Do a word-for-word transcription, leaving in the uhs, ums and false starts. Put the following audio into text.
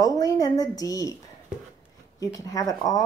Rolling in the Deep. You can have it all.